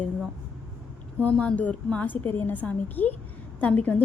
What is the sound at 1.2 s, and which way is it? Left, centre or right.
A woman's voice, centre.